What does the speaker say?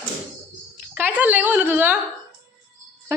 काय चाललंय गोलू तुझं?